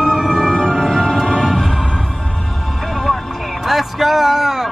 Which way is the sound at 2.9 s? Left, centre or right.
Centre.